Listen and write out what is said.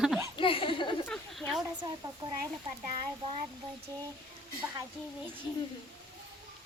एवढा स्वयंपाक करू राहिलं का? डाळ भात, भजे, भाजी बिजी.